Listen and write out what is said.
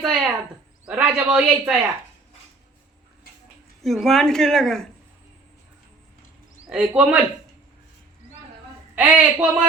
राजाभाऊ यायचा या. बाण केलं का? ए कोमल, ए कोमल.